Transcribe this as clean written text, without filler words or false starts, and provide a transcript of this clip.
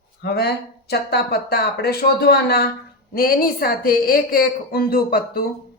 હવે ચત્તા પત્તા આપણે શોધવાના ને એની સાથે એક એક ઊંધું પત્તું.